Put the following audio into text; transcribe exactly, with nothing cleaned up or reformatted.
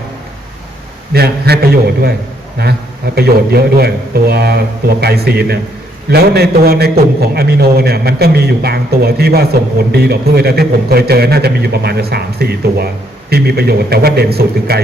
เนี่ยให้ประโยชน์ด้วยนะให้ประโยชน์เยอะด้วยตัวตัวไกลซีนเนี่ยแล้วในตัวในกลุ่มของอะมิโนเนี่ยมันก็มีอยู่บางตัวที่ว่าส่งผลดีต่อพืชแต่ที่ผมเคยเจอน่าจะมีอยู่ประมาณสามสี่ตัวที่มีประโยชน์แต่ว่าเด่นสุดคือไกล